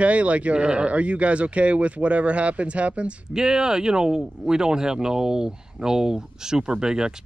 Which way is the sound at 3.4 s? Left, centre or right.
Centre.